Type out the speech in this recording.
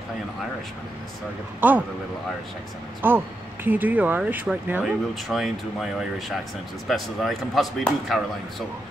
Play an Irishman in this, so I get to play with a little Irish accent as well. Oh, can you do your Irish right now? I will try and do my Irish accent as best as I can possibly do, Caroline. So.